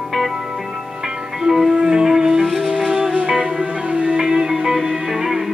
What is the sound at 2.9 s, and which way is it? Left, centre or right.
Music, centre.